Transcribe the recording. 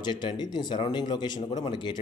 Project అండి. దీని surrounding location కూడా మన గేటెడ్.